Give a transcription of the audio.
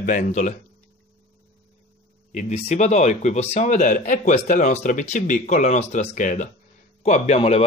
Ventole. I dissipatori qui possiamo vedere, e questa è la nostra PCB con la nostra scheda. Qua abbiamo le